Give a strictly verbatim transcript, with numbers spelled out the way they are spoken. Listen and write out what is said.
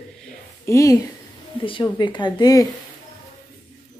E, deixa eu ver, cadê?